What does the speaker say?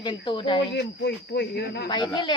เป็นตัวใด ปูยิ้มปุยปุยอยู่เนาะ ไปที่แร